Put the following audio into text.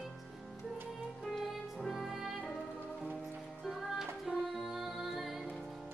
Fragrant meadows of dawn.